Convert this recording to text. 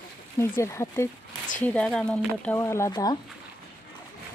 নিজের হাতে ছিঁড়ার আনন্দটাও আলাদা।